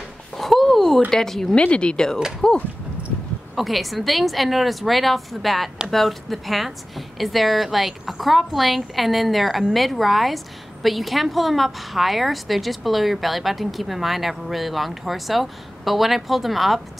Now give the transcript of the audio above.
Whoo, that humidity though. Whew. Okay, some things I noticed right off the bat about the pants is they're like a crop length and then they're a mid-rise, but you can pull them up higher, so they're just below your belly button. Keep in mind I have a really long torso, but when I pulled them up